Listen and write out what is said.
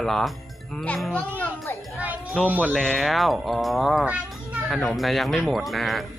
เหรอ แต่พวกนมหมดแล้ว นมหมดแล้ว อ๋อ ขนมนะยังไม่หมดนะฮะ